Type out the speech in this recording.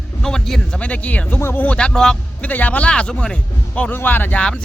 โนวันยินสมัยตะกี้น่ะซุมื้อบ่ฮู้จักดอกมีแต่ยาพาราซุมื้อนี่เว้าถึงว่าน่ะยามัน